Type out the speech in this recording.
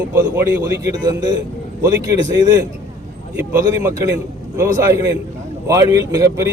30 கோடி ஒதுக்கீடு செய்து இப்பகுதி மக்களின் விவசாயிகளின் வாழ்வில் மிகப்பெரிய.